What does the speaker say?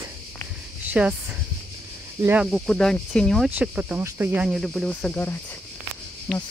Сейчас лягу куда-нибудь в тенечек, потому что я не люблю загорать на